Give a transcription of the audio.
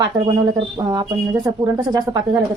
पातळ बनवलं तर आपण जसं पुरण कसं जास्त पातळ झालं तर.